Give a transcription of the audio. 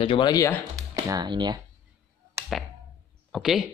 Kita coba lagi ya. Nah, ini ya. Tap. Oke.